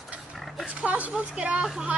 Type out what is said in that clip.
It's possible to get off a high.